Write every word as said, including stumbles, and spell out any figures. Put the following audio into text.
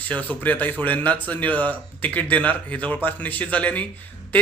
सुप्रियाताई सुळेंनाच नि- तिकीट देणार हे जवळपास निश्चित झाले आणि ते.